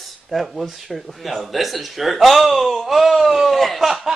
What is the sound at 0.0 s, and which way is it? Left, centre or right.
Speech, centre.